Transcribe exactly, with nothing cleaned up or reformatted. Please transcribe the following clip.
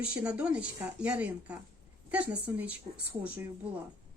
Андрющина донечка Яринка теж на суничку схожою була.